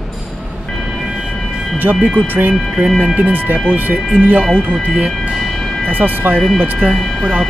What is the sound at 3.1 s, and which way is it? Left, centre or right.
Speech, right.